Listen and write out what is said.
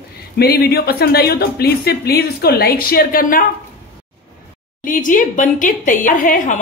मेरी वीडियो पसंद आई हो तो प्लीज से प्लीज इसको लाइक शेयर करना। लीजिए बनके तैयार है।